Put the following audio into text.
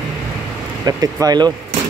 Rất tuyệt vời luôn.